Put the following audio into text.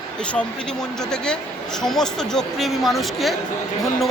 এই সম্প্রীতি মঞ্চ থেকে সমস্ত যোগপ্রেমী মানুষকে ধন্যবাদ।